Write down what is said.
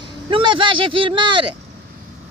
Non mi face filmare!